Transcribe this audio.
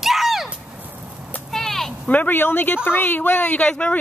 Hey. Remember, you only get 3. Wait, wait, you guys remember you